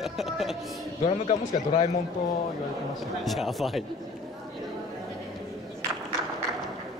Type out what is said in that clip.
ドラムかもしくはドラえもんと言われてましたね。やばい。